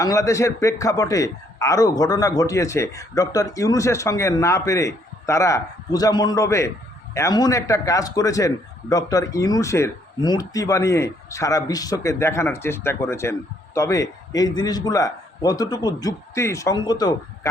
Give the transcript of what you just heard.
বাংলাদেশের প্রেক্ষাপটে আরও ঘটনা ঘটিয়েছে। ডক্টর ইউনূসের সঙ্গে না পেরে তারা পূজা মণ্ডপে এমন একটা কাজ করেছেন, ডক্টর ইউনূসের মূর্তি বানিয়ে সারা বিশ্বকে দেখানোর চেষ্টা করেছেন। তবে এই জিনিসগুলা কতটুকু যুক্তিসঙ্গত।